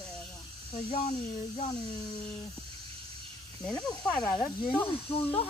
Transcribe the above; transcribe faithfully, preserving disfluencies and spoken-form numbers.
这养的养的没那么快吧？这都都。